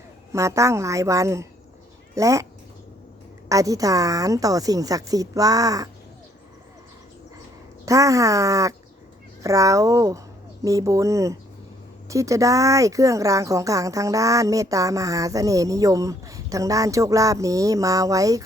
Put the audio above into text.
มาตั้งหลายวัน และ อธิษฐานต่อสิ่งศักดิ์สิทธิ์ว่า ถ้าหาก เรา มีบุญ ที่จะได้เครื่องรางของขลังทางด้านเมตตามหาเสน่ห์นิยม ทางด้านโชคลาภนี้มาไว้